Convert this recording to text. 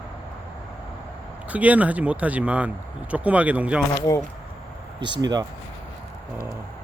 크게는 하지 못하지만 조그맣게 농장을 하고 있습니다.